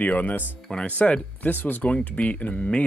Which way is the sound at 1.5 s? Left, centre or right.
Left.